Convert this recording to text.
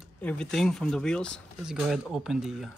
Everything from the wheels. Let's go ahead and open the